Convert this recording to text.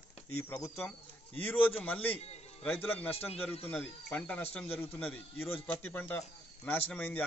ఈ ప్రభుత్వం ఈరోజు మళ్ళీ రైతులకు నష్టం జరుగుతున్నది, పంట నష్టం జరుగుతున్నది. ఈరోజు పత్తి పంట నాశనమైంది.